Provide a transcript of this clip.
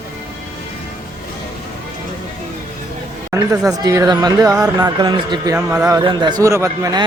கந்த சஷ்டி விரதம் வந்து 6 நாட்கள் அனுஷ்டிப்பினம். அதாவது அந்த சூரபத்மனை